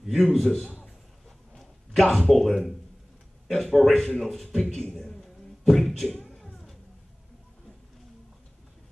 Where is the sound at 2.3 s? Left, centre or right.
Centre.